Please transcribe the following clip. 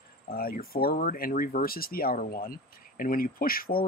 Your forward and reverse is the outer one. And when you push forward